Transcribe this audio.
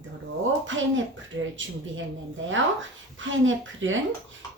정도로 파인애플을 준비했는데요. 파인애플은